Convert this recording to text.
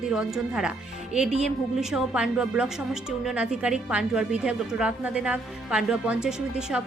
রঞ্জন ধারা, এডিএম হুগলি সহ পান্ডুয়া ব্লক সমষ্টি উন্নয়ন আধিকারিক, পান্ডুয়ার বিধায়ক ডক্টর রত্না দে নাগ, পান্ডুয়া পঞ্চায়েত সমিতির।